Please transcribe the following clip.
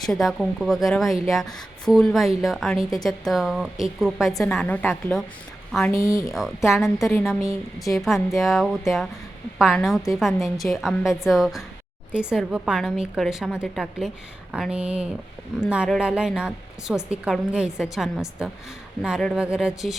अक्षदा कुंकू वगैरे वाहिल्या, फूल वाहिलं आणि त्याच्यात 1 रुपयाचं नाणं टाकलं. आणि त्यानंतर आहे ना, मी जे फांद्या होत्या, पानं होते फांद्यांचे, आंब्याचं, ते सर्व पानं मी कळशामध्ये टाकले. आणि नारळाला आहे ना स्वस्तिक काढून घ्यायचं छान मस्त. नारळ वगैरेची.